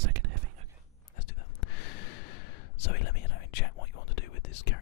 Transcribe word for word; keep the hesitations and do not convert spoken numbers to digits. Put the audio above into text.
Second heavy, okay, let's do that. Zoe, let me know in chat what you want to do with this character.